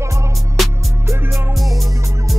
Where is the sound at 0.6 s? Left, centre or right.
Centre.